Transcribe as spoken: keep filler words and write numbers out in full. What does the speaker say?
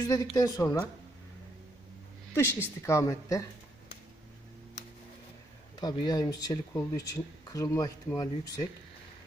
Düzledikten sonra dış istikamette, tabi yayımız çelik olduğu için kırılma ihtimali yüksek.